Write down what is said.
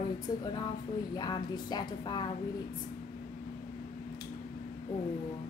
Already took an offer, y'all dissatisfied with it, or